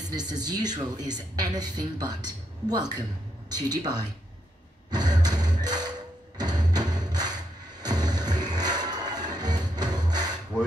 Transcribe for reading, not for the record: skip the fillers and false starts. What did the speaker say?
Business as usual is anything but. Welcome to Dubai.